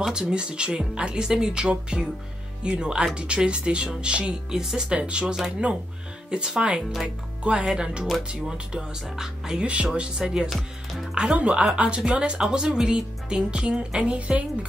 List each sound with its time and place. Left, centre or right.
0.0 s speech: centre
6.3 s speech: centre
9.6 s speech: right
9.9 s speech: centre
10.5 s speech: centre
11.1 s speech: right